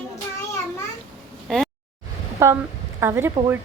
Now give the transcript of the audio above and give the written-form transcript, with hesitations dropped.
അപ്പം അവർ പോയിട്ട്.